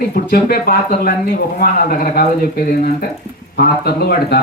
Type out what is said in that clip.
ఇప్పుడు చెప్పే పాత్రలన్నీ ఉపమానాలు రకరకాలుగా చెప్పేది ఏంటంటే పాత్రలు వాటి.